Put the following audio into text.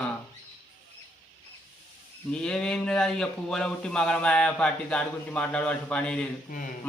ఏమేమి లేదు, ఇక పువ్వుల పుట్టి మగలమాయ పార్టీ, దాని గురించి మాట్లాడవలసిన పని లేదు.